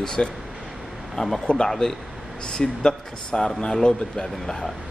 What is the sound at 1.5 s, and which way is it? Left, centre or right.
Speech, left.